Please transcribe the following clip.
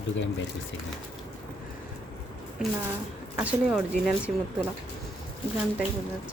ঢুকে আমি বের করছি। না, আসলে অরিজিনাল শিমুর তোলা, ঘ্রাণটাই বোঝা যাচ্ছে।